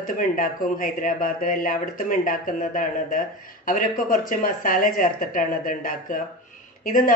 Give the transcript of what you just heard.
ഉണ്ടാക്കും, ഹൈദരാബാദ് എല്ലായിടത്തും ഉണ്ടാക്കുന്നതാണത്. അവരൊക്കെ കുറച്ച് മസാല ചേർത്തിട്ടാണത് ഉണ്ടാക്കുക. ഇത്.